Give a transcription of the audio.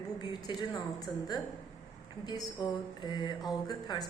Bu büyütecin altında biz o algı.